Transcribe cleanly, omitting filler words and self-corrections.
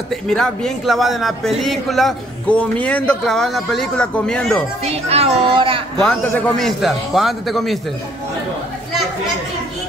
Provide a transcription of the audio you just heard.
Mira, bien clavada en la película, comiendo, clavada en la película, comiendo. Sí, ahora. ¿Cuánto te comiste? ¿Cuánto te comiste? La chiquita.